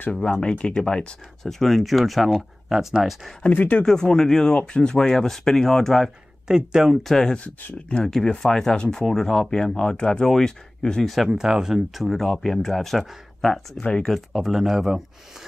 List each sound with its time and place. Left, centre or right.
0.1 s speech: left
1.4 s speech: centre
3.4 s speech: left
3.8 s speech: centre
6.4 s speech: centre
7.0 s speech: centre
7.3 s speech: left
7.9 s speech: centre
11.2 s speech: centre
13.7 s speech: centre
14.0 s speech: centre